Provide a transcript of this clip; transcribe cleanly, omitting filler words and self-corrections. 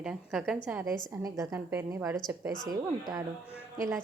గగన్ శారీస్ అని గగన్ పేరుని వాడు చెప్పేసి ఉంటాడు. ఇలా.